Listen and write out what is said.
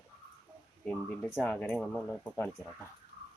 എന്തിന്റെ ചാകരയാണെന്നുള്ളത് ഇപ്പോൾ കാണിച്ചു തരാം കേട്ടോ.